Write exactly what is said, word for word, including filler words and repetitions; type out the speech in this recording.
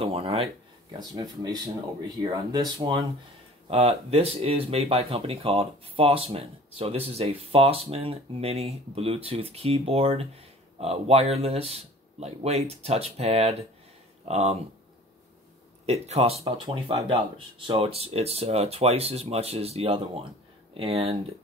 One, all right? Got some information over here on this one. Uh, this is made by a company called Fosmon. So this is a Fosmon Mini Bluetooth keyboard, uh, wireless, lightweight, touchpad. Um, it costs about twenty-five dollars. So it's, it's uh, twice as much as the other one. And